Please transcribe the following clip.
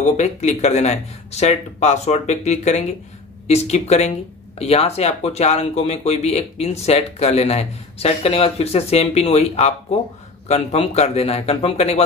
पे क्लिक कर देना है। सेट पासवर्ड पे क्लिक करेंगे, स्किप करेंगे। यहाँ से आपको 4 अंकों में कोई भी एक पिन सेट कर लेना है। सेट करने के बाद फिर से सेम पिन वही आपको कंफर्म कर देना है। कंफर्म करने के बाद।